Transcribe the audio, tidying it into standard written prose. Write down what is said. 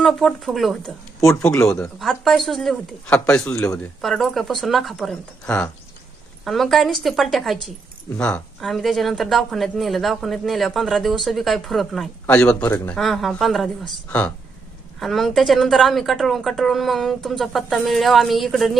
पूर्ण पोट फुगलं होतं. पोट फुगलं होतं. हातपाय सुजले होते. हातपाय सुजले होते. पर डोक्यापासून नाखापर्यंत. आणि मग काय नुसते पलट्या खायची. आम्ही त्याच्यानंतर दवाखान्यात नेलं. दवाखान्यात नेल्या 15 दिवस बी काही फरक नाही. अजिबात फरक नाही. हा, 15 दिवस. आणि मग त्याच्यानंतर आम्ही कटळून कटळून मग तुमचा पत्ता मिळल्यावर आम्ही इकडे.